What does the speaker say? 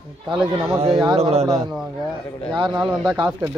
College நமக்கு யார் வரக்கூடாதுன்னுவாங்க, யாருனாலும் வந்தால் காசு கட்டு.